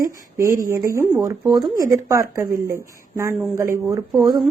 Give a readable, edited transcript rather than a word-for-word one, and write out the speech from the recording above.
வேறு எதையும் ஒருபோதும் எதிர்பார்க்கவில்லை. நான் உங்களை ஒருபோதும்.